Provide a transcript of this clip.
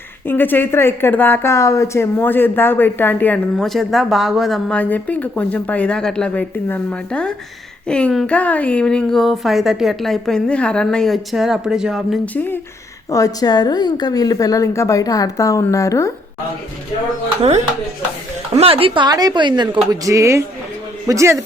ఇంకా చైత్ర ఇక్కడ దాకా మోచేతి దాకా పెట్టా ఆంటీ అంటుంది. మోచేతి దాకా బాగోదమ్మా అని చెప్పి ఇంకా కొంచెం పై దాకా అట్లా పెట్టిందనమాట. ఇంకా ఈవినింగ్ 5:30 అట్లా అయిపోయింది. హరన్నయ్య వచ్చారు, అప్పుడే జాబ్ నుంచి వచ్చారు. ఇంకా వీళ్ళు పిల్లలు ఇంకా బయట ఆడుతూ ఉన్నారు. అమ్మ అది పాడైపోయింది అనుకో బుజ్జి, బుజ్జి అది.